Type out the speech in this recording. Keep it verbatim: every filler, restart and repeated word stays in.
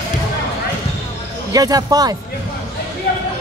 You guys have five.